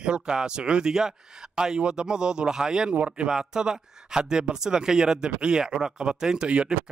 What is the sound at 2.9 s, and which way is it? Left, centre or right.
Speech, right.